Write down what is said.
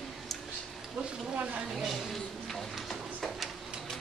What's the blue one? How?